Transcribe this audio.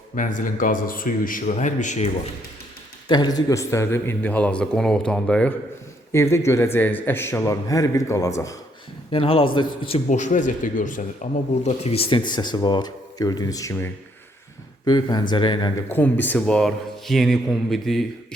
Mənzilin qazı, suyu, işığı, hər bir şeyi var. Dəhlizi göstərdim. İndi hal-hazırda qonaq otağındayıq. Evdə görəcəyiniz əşyaların hər biri qalacaq. Yəni hal-hazırda içi boş vəziyyətdə görsənir, amma burada TV stand hissəsi var, gördüyünüz kimi. Böyük pəncərə iləndir, kombisi var, yeni kombidir.